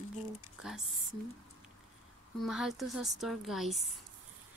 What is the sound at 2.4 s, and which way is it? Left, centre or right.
A woman's voice, centre.